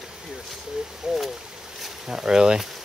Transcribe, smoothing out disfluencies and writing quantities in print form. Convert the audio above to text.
You're so cold. Not really.